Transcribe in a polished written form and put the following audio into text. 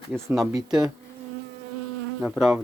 Jest nabity. Naprawdę.